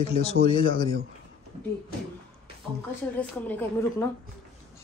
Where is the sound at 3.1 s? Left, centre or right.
Centre.